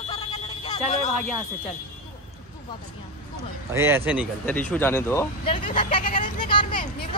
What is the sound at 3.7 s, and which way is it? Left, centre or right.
Speech, centre.